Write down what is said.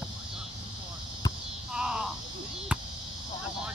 Ah!